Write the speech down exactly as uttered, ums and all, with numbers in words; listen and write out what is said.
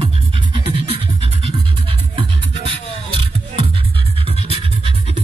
(no speech)